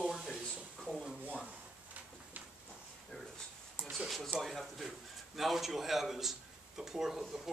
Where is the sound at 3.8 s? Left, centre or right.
Right.